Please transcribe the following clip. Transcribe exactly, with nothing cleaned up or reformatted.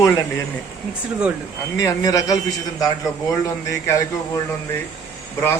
Gold అండి ఇవన్నీ. Mixed gold. అన్ని అన్ని రకాల ఫిషెస్ ఉంది. దాంట్లో గోల్డ్ ఉంది, క్యాలికో గోల్డ్ ఉంది, బ్రాస్.